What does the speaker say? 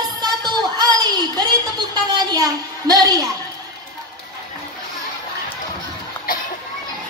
1 Ali. Beri tepuk tangan yang meriah.